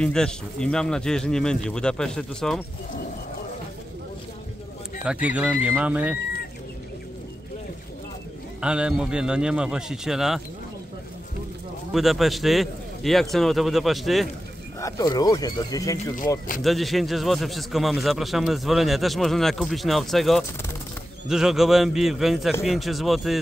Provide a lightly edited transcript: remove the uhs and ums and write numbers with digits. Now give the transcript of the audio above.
Deszczu i mam nadzieję, że nie będzie. Budapeszty tu są. Takie gołębie mamy. Ale mówię, no nie ma właściciela. Budapeszty. I jak ceną to Budapeszty? A to różnie, do 10 zł. Do 10 zł wszystko mamy. Zapraszamy do Zwolenia. Też można nakupić na obcego. Dużo gołębi w granicach 5 zł.